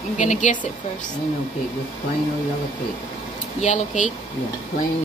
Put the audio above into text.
I'm gonna guess it first. Ain't no cake, just plain old yellow cake. Yellow cake? Yeah, plain.